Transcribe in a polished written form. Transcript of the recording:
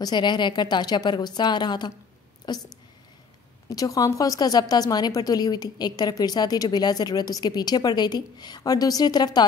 उसे रह रहकर ताशा पर गुस्सा आ रहा था, उस जो खामखा उसका ज़ब्त आजमाने पर तुली हुई थी। एक तरफ फिरसा थी जो बिला ज़रूरत उसके पीछे पड़ गई थी और दूसरी तरफ।